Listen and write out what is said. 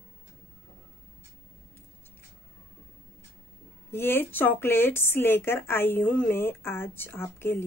ये चॉकलेट्स लेकर आई हूँ मैं आज आपके लिए।